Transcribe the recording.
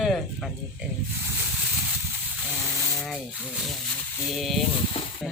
อ บัดนี้ เออ ได้ นี่อย่างไม่จริง